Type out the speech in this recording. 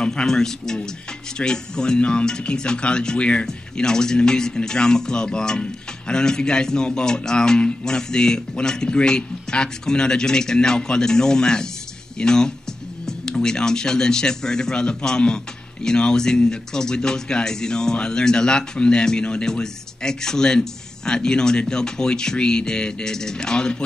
Primary school, straight going to Kingston College, where, you know, I was in the music and the drama club. I don't know if you guys know about one of the great acts coming out of Jamaica now called the Nomads, you know, with Sheldon Shepherd, Everaldo Palmer. You know, I was in the club with those guys, you know, I learned a lot from them, you know, they was excellent at, you know, the dub poetry, all the poetry.